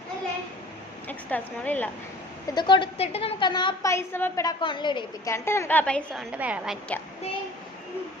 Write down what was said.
അല്ലേ? Extra small ഇല്ല. ഇത് കൊടുത്തിട്ട് നമുക്കെന്നാ ആ പൈസ പപ്പയുടെ അക്കൗണ്ടിൽ ഇടിപ്പിക്കാം. എന്നിട്ട് നമുക്ക് ആ പൈസ കൊണ്ട് വേറെ വാങ്ങിക്കാം. ദേ.